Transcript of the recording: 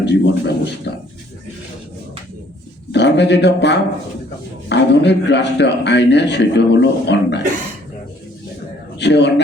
জীবন ব্যবস্থা। ধর্মে যেটা পাপ, আধুনিক রাষ্ট্র আইনে সেটা হলো অন্যায়। সে অন্যায়।